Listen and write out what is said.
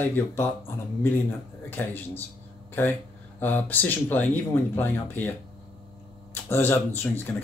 Your butt on a million occasions. Okay, precision playing, even when you're playing up here, those open strings are going to